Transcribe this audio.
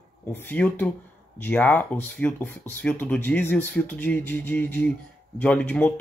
O filtro de ar, os filtros do diesel e os filtros de óleo de motor.